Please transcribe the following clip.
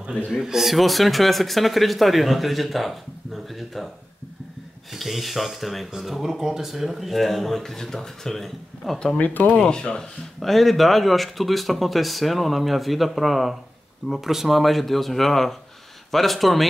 Se você não tivesse aqui, você não acreditaria. Não acreditava, não acreditava. Fiquei em choque também quando... Se o Toguro conta isso aí, eu não acredito. É, não acreditava também. Não, também tô... Fiquei em choque. Na realidade, eu acho que tudo isso tá acontecendo na minha vida pra me aproximar mais de Deus. Já várias tormentas.